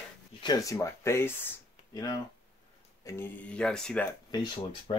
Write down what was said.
You couldn't see my face, you know? And you gotta see that facial expression.